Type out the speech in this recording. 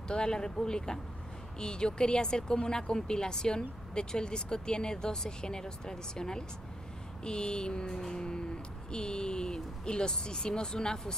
Toda la República, y yo quería hacer como una compilación. De hecho, el disco tiene 12 géneros tradicionales y los hicimos una fusión.